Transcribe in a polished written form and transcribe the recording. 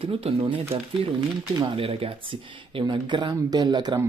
Contenuto non è davvero niente male, ragazzi, è una gran bella gran.